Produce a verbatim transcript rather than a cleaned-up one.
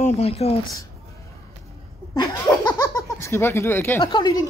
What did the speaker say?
Oh my God. Let's go back and do it again. I can't even.